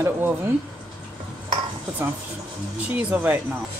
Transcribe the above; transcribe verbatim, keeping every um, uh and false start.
The oven. Put some cheese over it now.